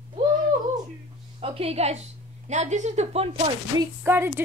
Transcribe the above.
Woo! Okay, guys. Now this is the fun part. We gotta.